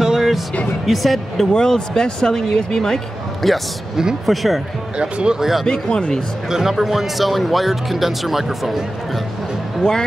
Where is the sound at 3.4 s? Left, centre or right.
Centre.